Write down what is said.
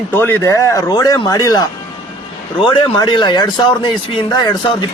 Toll ಇದೆ, ರೋಡೇ ಮಾಡಿಲ್ಲ, ರೋಡೇ ಮಾಡಿಲ್ಲ. 2000ನೇ ಇಸ್ವಿಯಿಂದ 2020.